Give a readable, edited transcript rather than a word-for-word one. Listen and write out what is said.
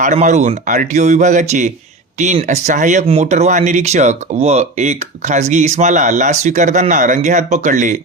धाड मारून RTO विभागाचे तीन सहाय्यक मोटर वाहन निरीक्षक व एक खासगी इस्माला लाच स्वीकारताना रंगेहात पकडले.